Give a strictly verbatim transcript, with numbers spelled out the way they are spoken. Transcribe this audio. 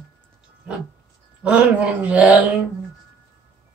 I'm from Daddy.